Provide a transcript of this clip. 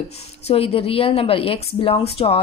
So இது real number x belongs to R.